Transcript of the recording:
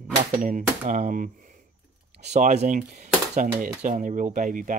Nothing in sizing. It's only a real baby.